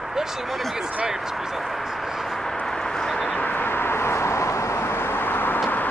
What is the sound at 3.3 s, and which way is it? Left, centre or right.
Vehicle, left.